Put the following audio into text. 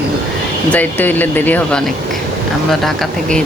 যাইতে হইলে দেরি হবে অনেক। আমরা ঢাকা থেকেই।